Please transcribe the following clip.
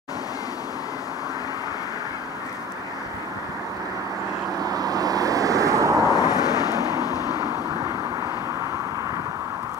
(no speech)